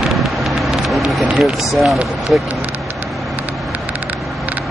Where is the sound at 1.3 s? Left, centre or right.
Centre.